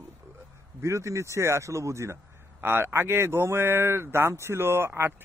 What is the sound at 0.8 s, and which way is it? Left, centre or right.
Speech, right.